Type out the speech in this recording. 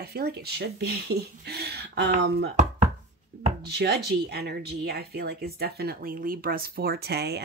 I feel like it should be. Judgy energy, I feel like, is definitely Libra's forte.